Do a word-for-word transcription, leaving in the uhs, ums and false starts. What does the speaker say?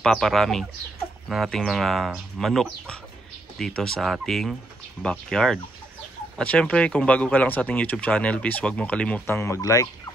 Paparami ng ating mga manok dito sa ating backyard. At syempre, kung bago ka lang sa ating YouTube channel, please huwag mong kalimutang mag-like,